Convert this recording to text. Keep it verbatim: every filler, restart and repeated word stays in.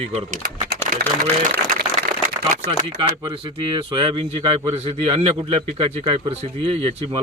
करतो. त्याच्यामुळे कापसाची काय परिस्थिती आहे, सोयाबीनची काय परिस्थिती, अन्य कुठल्या पिकाची काय परिस्थिती आहे, याची मला.